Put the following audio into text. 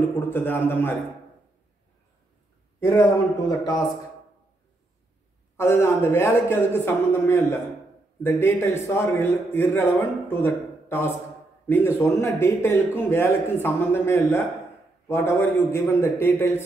கொடுத்தது அந்த மாதிரி. Irrelevant to the task, அதுதான் அந்த வேலைக்கு அதுக்கு சம்மந்தமே இல்லை. The details are irrelevant to the task. நீங்கள் சொன்ன டீட்டெயிலுக்கும் வேலைக்கும் சம்மந்தமே இல்லை. Whatever you given the details.